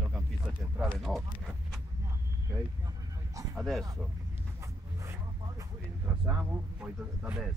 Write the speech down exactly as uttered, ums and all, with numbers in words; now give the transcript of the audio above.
Centrocampista centrale nostro, ok? Adesso entra Samu, poi da, da destra.